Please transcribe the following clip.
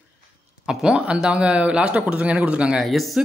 அப்போது அந்த அவங்க லாஸ்ட்டாக கொடுத்துருக்காங்க, என்ன கொடுத்துருக்காங்க? எஸ்.